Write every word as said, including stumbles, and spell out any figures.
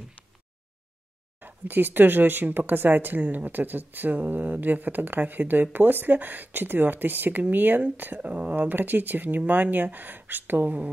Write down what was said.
Здесь тоже очень показательны вот этот, э, две фотографии до и после. Четвертый сегмент. Обратите внимание, что